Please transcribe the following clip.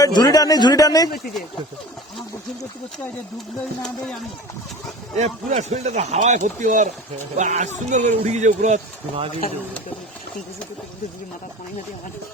ঝুড়িটা নেই, ঝুড়িটা নেই। এ পুরা শরীরটা তো হাওয়ায় ভর্তি হওয়ার বা সুন্দর করে উঠে গেছে উপর।